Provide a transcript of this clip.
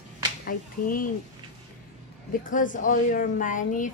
I think because all your money.